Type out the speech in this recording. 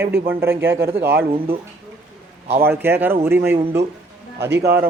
இப்படி பண்ணுறேன்னு கேட்கறதுக்கு ஆள் உண்டு, அவள் கேட்குற உரிமை உண்டு, அதிகாரம்.